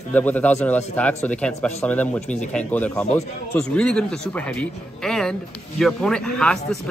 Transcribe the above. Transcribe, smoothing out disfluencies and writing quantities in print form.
With 1,000 or less attack, so they can't special summon them, which means they can't go their combos. So it's really good into Superheavy, and your opponent has to